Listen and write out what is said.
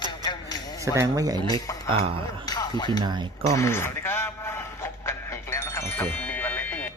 แสดงว่าใหญ่เล็กPT9 ก็ไม่ไหว สวัสดีครับ พบกันอีกแล้วนะครับ โอเค กับดีวันเลติ้ง